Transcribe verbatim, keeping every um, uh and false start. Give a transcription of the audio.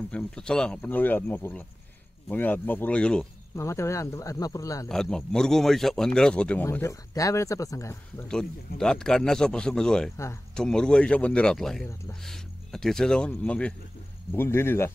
म्हटलं चला आपण जाऊया आदमापूरला. मग मी आदमापूरला गेलो. मामा त्यावेळी आद- आदमापूरला आले. आदमा मरगुमाईच्या मंदिरात होते मामा त्यावेळी. त्यावेळेचा प्रसंग आहे. बरं. तो दात काढण्याचा प्रसंग जो आहे हा. तो मरगुबाईच्या मंदिरातला आहे. मंदिरातला. तिथे जाऊन मग मी भूल दिली दात.